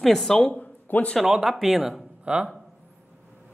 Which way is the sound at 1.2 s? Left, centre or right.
Centre.